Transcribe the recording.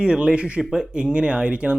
ഈ റിലേഷൻഷിപ്പ് എങ്ങനെ ആയിരിക്കണം.